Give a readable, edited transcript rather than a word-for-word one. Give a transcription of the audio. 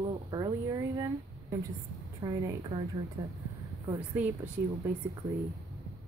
A little earlier even. I'm just trying to encourage her to go to sleep, but she will basically